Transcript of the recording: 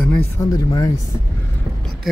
Né? Isso anda demais.